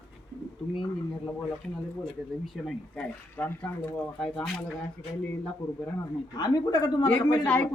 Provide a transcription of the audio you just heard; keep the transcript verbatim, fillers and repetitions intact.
तुम्ही इंजिनियरला बोला, कुणाला बोला, त्याचा विषय नाही. काय काम चांगलं व्हावं, काय तर आम्हाला काय असे काय लय लाखो रुपये राहणार नाही. आम्ही कुठं का तुम्हाला एक मिनिट ऐकून.